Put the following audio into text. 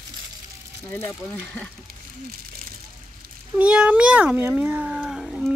Ahí le voy a poner. Miau, miau, miau, miau.